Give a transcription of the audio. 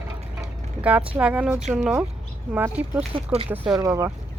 গাছ লাগানোর জন্য মাটি প্রস্তুত করতেছে ওর বাবা।